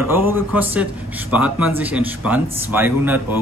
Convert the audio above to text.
Euro gekostet, spart man sich entspannt 200 Euro.